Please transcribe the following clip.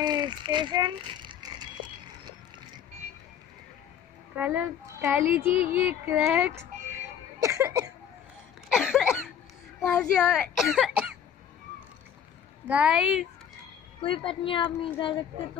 Station. पहले पहली चीज ये क्रैक्स। गाइस कोई पत्नी आप नहीं खा सकते। तो।